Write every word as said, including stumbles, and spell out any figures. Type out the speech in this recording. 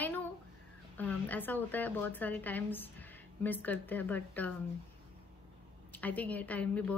I know ऐसा होता है, बहुत सारे टाइम्स मिस करते हैं, but I think ये टाइम भी बहुत।